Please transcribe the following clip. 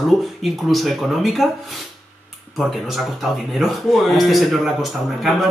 Salud, incluso económica, porque nos ha costado dinero. A este señor le ha costado una cámara.